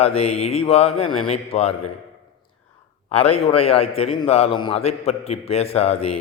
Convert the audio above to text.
இழிவாக நினைப்பார்கள். அரைகுறையாய் தெரிந்தாலும் அதை பற்றி பேசாதே.